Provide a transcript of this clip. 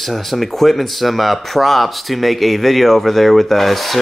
Some equipment, some props to make a video over there with